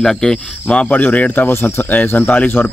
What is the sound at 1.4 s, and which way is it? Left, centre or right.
Speech, left.